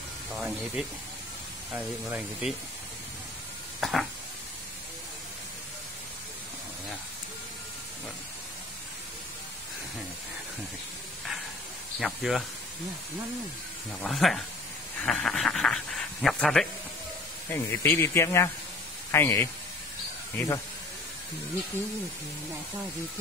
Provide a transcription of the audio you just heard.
Rồi nghỉ tí. Đây, vào đây nghỉ tí. Nhọc chưa? Nhọc lắm rồi. Nhọc lắm rồi à? Nhọc thật đấy. Thế nghỉ tí đi tiếp nhá. Hay nghỉ? Nghỉ thôi. Nghỉ tí thì lại cho đi.